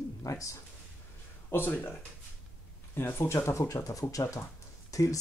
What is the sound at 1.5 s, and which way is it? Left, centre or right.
Speech, left.